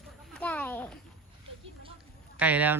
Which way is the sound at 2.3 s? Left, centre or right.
Centre.